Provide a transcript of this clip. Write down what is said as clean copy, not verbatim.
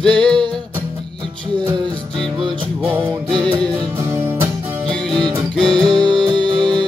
There, you just did what you wanted. You didn't care.